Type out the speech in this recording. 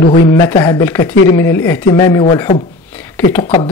همتها بالكثير من الاهتمام والحب كي تقدم.